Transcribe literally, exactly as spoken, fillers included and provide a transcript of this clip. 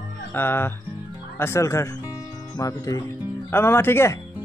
आ, असल घर वहाँ पे ठीक। अब मामा ठीक है।